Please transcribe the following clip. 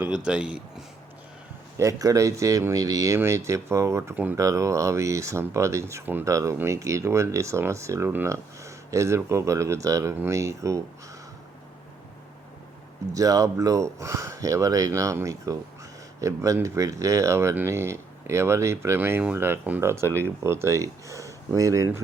కలుగుతాయి. ఎక్కడైతే మీరు ఏమైతే పోగొట్టుకుంటారో అవి సంపాదించుకుంటారు. మీకు ఎటువంటి సమస్యలున్నా ఎదుర్కోగలుగుతారు. మీకు జాబ్లో ఎవరైనా మీకు ఇబ్బంది పెడితే అవన్నీ ఎవరి ప్రమేయం లేకుండా తొలగిపోతాయి. మీరు.